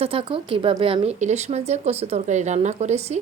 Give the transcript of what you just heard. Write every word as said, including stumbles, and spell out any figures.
থাকো কিভাবে আমি ইলিশ মাছ দিয়ে কচু তরকারি রান্না করেছি।